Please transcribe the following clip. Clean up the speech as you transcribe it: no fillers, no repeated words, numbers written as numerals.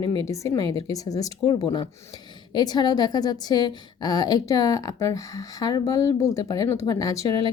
Medicine মায়েদেরকে suggest করব না। এছাড়াও দেখা যাচ্ছে একটা আপনার হার্বাল বলতে পারেন অথবা ন্যাচারাল।